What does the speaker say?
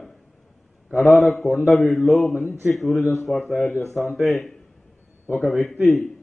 కడాన కొండవీడులో మంచి tourism spot తయారు చేస్తా ఉంటే ఒక వ్యక్తి